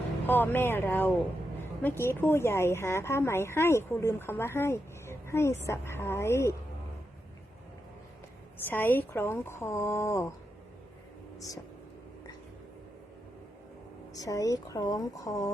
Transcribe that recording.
พ่อแม่เรา เมื่อกี้ผู้ใหญ่หาผ้าไหมให้ครูลืมคำว่าให้ ให้สะใภ้ ใช้คล้องคอ ใช้คล้องคอ